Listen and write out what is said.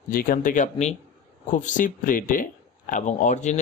যেখান থেকে আপনি খুব চিপ রেটে এবং অরিজিনাল।